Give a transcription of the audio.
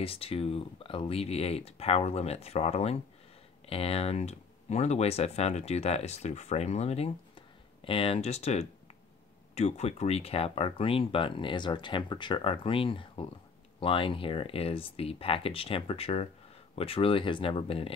To alleviate power limit throttling, and one of the ways I found to do that is through frame limiting. And just to do a quick recap, our green button is our temperature. Our green line here is the package temperature, which really has never been an